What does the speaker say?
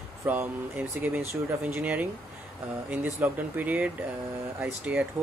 From MCKV Institute of Engineering. In this lockdown period, I stay at home.